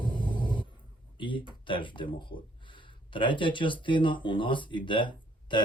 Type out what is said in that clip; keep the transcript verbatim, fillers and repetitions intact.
І теж в димоход. Третя частина у нас іде.